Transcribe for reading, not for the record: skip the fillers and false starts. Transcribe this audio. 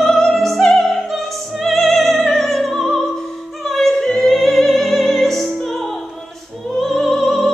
Forse un donzello mai visto non fu.